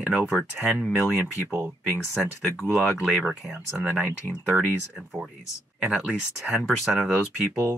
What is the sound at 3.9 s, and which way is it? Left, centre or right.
Speech, centre.